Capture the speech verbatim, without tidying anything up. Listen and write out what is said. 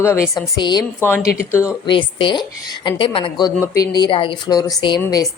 వేసాం. సేమ్ క్వాంటిటీతో వేస్తే, అంటే మన గోధుమ పిండి, రాగి ఫ్లోర్ సేమ్ వేస్తే.